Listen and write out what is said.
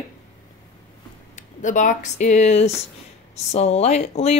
The box is slightly